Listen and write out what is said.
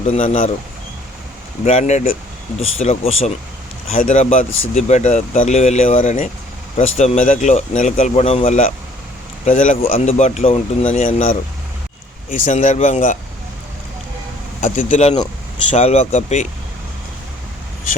ఉంటుందన్నారు. బ్రాండెడ్ దుస్తుల కోసం హైదరాబాద్, సిద్దిపేట తరలి వెళ్ళేవారని, ప్రస్తుతం మెదక్లో నెలకొల్పడం వల్ల ప్రజలకు అందుబాటులో ఉంటుందని అన్నారు. ఈ సందర్భంగా అతిథులను శాల్వా కప్పి.